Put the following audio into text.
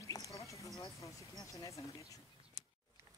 Probat ću kroz ovaj prosjek, inače ne znam gdje ću.